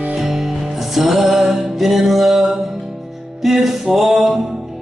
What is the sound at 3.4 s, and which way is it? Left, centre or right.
Music, centre.